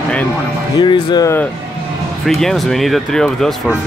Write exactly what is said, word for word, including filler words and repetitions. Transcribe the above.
And here is uh, free games. We needed three of those for free.